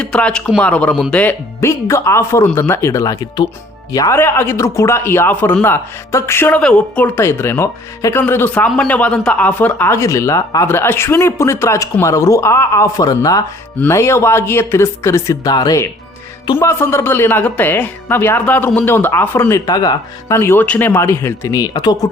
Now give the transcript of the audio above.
ರಾಜ್ಕುಮಾರ್ ಅವರ ಮುಂದೆ big offer ಒಂದನ್ನು ಇಡಲಾಗಿತ್ತು. ಯಾರೇ ಆಗಿದ್ರೂ ಕೂಡ ಈ ಆಫರನ್ನು ತಕ್ಷಣವೇ ಒಪ್ಕೊಳ್ತಾ ಇದ್ರೇನೋ, ಯಾಕಂದ್ರೆ ಇದು ಸಾಮಾನ್ಯವಾದಂಥ ಆಫರ್ ಆಗಿರಲಿಲ್ಲ. ಆದರೆ ಅಶ್ವಿನಿ ಪುನೀತ್ ರಾಜ್ಕುಮಾರ್ ಅವರು ಆ ಆಫರನ್ನು ನಯವಾಗಿಯೇ ತಿರಸ್ಕರಿಸಿದ್ದಾರೆ. ತುಂಬ ಸಂದರ್ಭದಲ್ಲಿ ಏನಾಗುತ್ತೆ, ನಾವು ಯಾರ್ದಾದ್ರೂ ಮುಂದೆ ಒಂದು ಆಫರನ್ನು ಇಟ್ಟಾಗ ನಾನು ಯೋಚನೆ ಮಾಡಿ ಹೇಳ್ತೀನಿ ಅಥವಾ.